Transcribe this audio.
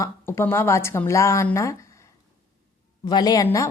ఉపమా వాచకం. లా అన్న వలె అన్న.